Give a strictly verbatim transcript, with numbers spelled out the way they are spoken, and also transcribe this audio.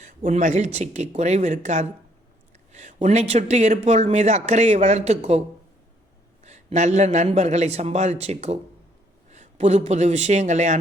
உன் மகிழ்ச்சிக்கு குறைவு இருக்காது. உன்னை சுற்றி இருப்பவர்கள் மீது அக்கறையை வளர்த்துக்கோ. நல்ல நண்பர்களை சம்பாதிச்சுக்கோ. புது புது விஷயங்களை.